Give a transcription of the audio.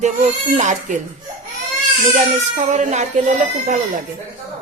দেবো একটু নারকেল। নিরামিষ খাবারে নারকেল হলে খুব ভালো লাগে।